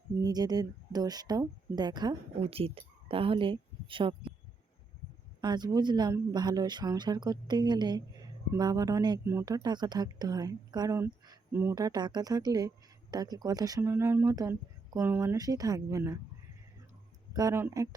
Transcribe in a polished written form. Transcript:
নিজেদের দোষটাও দেখা উচিত, তাহলে সব। আজ বুঝলাম ভালো সংসার করতে গেলে বাবার অনেক মোটা টাকা থাকতে হয়, কারণ মোটা টাকা থাকলে তাকে কথা শোনানোর মতন কোনো মানুষই থাকবে না। কারণ একটা।